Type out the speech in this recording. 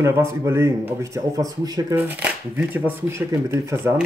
Mir was überlegen, ob ich dir auch was zuschicke und wie ich dir was zuschicke mit dem Versand.